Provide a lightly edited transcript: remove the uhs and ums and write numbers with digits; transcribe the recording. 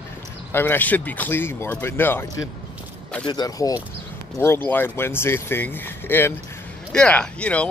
I mean, I should be cleaning more, but no, I didn't. I did that whole Worldwide Wednesday thing. And yeah, you know,